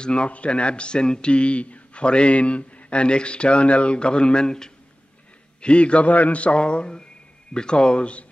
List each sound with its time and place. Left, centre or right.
0.0 s speech: left
5.6 s speech: left